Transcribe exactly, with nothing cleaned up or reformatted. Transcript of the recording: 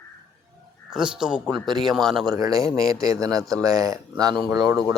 கிறிஸ்துவுக்குள் பிரியமானவர்களே, நேற்றைய தினத்தில் நான் உங்களோடு கூட.